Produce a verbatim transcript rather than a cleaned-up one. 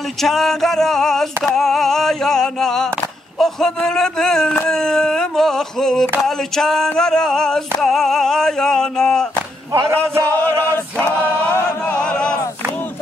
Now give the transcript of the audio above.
Bəlkə Araz dayana. Oxu bülbülüm oxu, bəlkə Araz dayana. Araz Arazdan Araz.